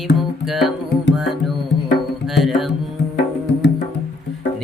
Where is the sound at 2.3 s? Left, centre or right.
Centre.